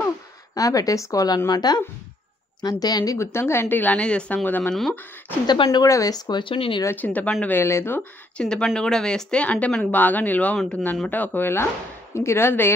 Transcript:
పెట్టేసుకోవాలన్నమాట. అంతే అండి. గుత్తొంకాయ అంటే ఇలానే చేస్తాం కదా మనము. చింతపండు కూడా వేసుకోవచ్చు. నేను ఈరోజు చింతపండు వేయలేదు. చింతపండు కూడా వేస్తే అంటే మనకు బాగా నిల్వ ఉంటుందన్నమాట. ఒకవేళ ఇంక ఈరోజు.